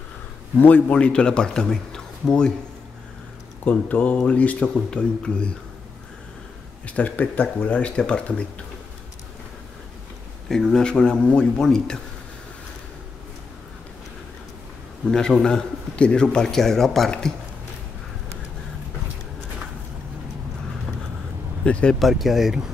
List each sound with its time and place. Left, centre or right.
0.6 s a man's voice: left
3.6 s a man's voice: left
6.9 s speech: left
10.5 s a man's voice: centre
15.0 s a man's voice: centre
21.6 s speech: centre
22.0 s speech: centre